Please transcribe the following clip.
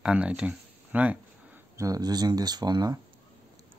N, I think, right? So using this formula.